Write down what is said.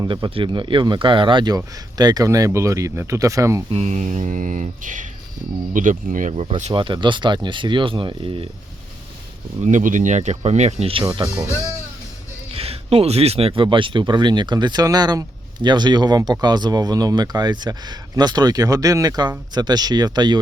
Де потрібно, і вмикає радіо, те, яке в неї було рідне. Тут FM буде, ну, якби, працювати достатньо серйозно і не буде ніяких помех, нічого такого. Ну, звісно, як ви бачите, управління кондиціонером. Я вже його вам показував, воно вмикається. Настройки годинника, це те, що є в Toyota.